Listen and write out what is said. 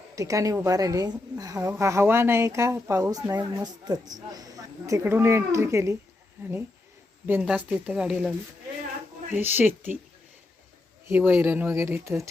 ठिकाणी उभा राहिली. हवा नाही का पाऊस नाही, मस्तच. तिकडून एंट्री केली आणि बिंदास तिथं गाडी लावली. ही शेती, ही वैरण वगैरे इथं.